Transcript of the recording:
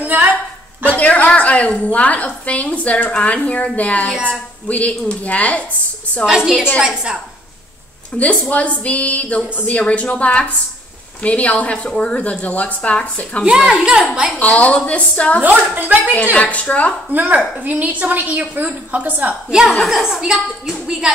But there are a lot of things that are on here that we didn't get. So I You guys need to try this out. This was the original box. Maybe I'll have to order the deluxe box that comes with you gotta invite me. All of this stuff. No, invite me and too. Extra. Remember, if you need someone to eat your food, hook us up. Yeah, hook us. We got.